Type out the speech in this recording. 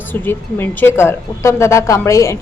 Sujit Minchekar, उत्तमदादा Kamble.